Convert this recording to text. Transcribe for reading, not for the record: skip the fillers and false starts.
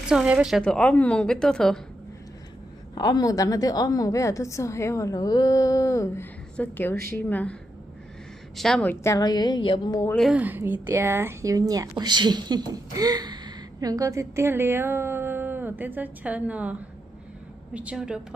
Cho hết bây giờ tụi ông mong biết tôi thôi ông mong tao nó tới ông mong bây giờ tôi cho hết rồi rất kiểu gì mà sao mà cha nó giờ mua liền vì tia yêu nhạc quá gì đừng có thiết tia liao tết rất chờ nó cho được.